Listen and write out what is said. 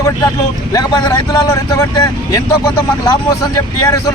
రెచ్చగొట్టినట్లు లేకపోతే రైతులలో రెచ్చగొడితే ఎంతో కొంత మాకు లాభం వస్తుందని చెప్పి టీఆర్ఎస్.